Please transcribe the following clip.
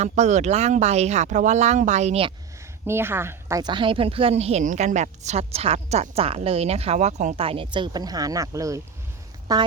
เปิดล่างใบค่ะ เพราะว่าล่างใบเนี่ย นี่ค่ะต่ายจะให้เพื่อนๆเห็นกันแบบชัดๆจะๆเลยนะคะ ว่าของต่ายเนี่ยเจอปัญหาหนักเลย ใต้